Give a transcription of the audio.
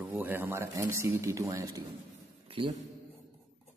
वो है हमारा mCV T2 minus T1, clear.